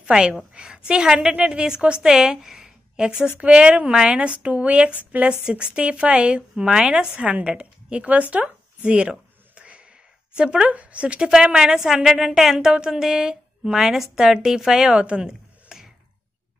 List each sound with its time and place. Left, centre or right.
0.0 s a woman's voice: centre
3.3 s a woman's voice: right
7.5 s a sound: right
10.3 s a woman's voice: centre
12.5 s a woman's voice: centre
15.0 s speech: right
15.7 s a sound: centre